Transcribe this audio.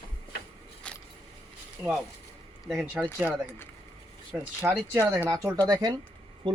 Wow, দেখেন শাড়ির চেহারা দেখেন ফ্রেন্ডস, শাড়ির চেহারা দেখেন, আঁচলটা দেখেন। ফুল।